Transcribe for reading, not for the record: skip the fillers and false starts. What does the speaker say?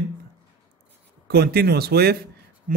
Continuous wave.